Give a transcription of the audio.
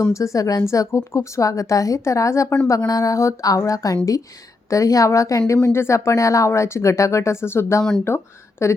तुमचं सगळ्यांचं खूप खूप स्वागत आहे. तर आज आपण बघणार आहोत आवळा कँडी. तर ही आवळा कँडी म्हणजेच आपण याला आवळाची गटागट असं सुद्धा म्हणतो. तर.